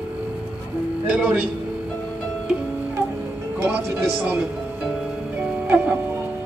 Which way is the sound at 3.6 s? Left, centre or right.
Right.